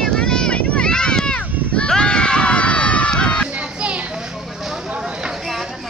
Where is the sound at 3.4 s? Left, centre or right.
Right.